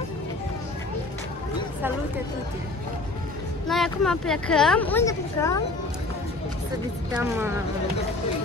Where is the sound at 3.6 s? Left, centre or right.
Centre.